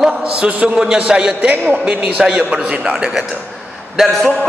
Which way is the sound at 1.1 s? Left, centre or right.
Centre.